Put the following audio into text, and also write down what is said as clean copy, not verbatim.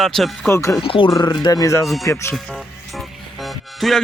Naczep, kurde, mnie zaraz upieprzy. Tu jak